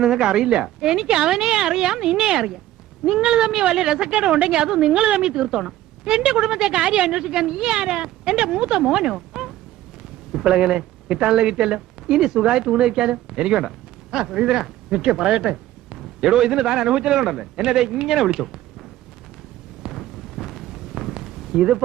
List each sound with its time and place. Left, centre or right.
0.0 s a woman's voice: centre
9.3 s a sound: centre
10.4 s a woman's voice: right
17.2 s a man's voice: centre
17.6 s a woman's voice: centre
19.9 s a sound: centre
21.5 s a woman's voice: right